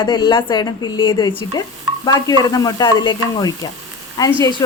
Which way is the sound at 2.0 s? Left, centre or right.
Centre.